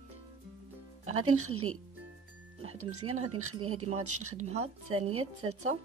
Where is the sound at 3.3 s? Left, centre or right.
Right.